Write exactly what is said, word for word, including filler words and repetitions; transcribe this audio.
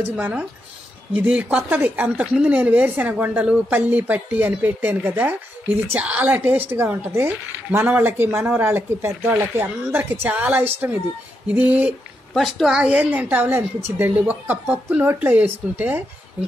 మనం ఇది కొత్తది. అంతకుముందు నేను వేరుశెనగ గుండలు పల్లి పట్టి అని పెట్టాను కదా, ఇది చాలా టేస్ట్గా ఉంటుంది. మనవాళ్ళకి, మనవరాళ్ళకి, పెద్దోళ్ళకి అందరికీ చాలా ఇష్టం ఇది. ఇది ఫస్ట్ ఏం తింటావులే అనిపించిద్దండి. ఒక్క పప్పు నోట్లో వేసుకుంటే.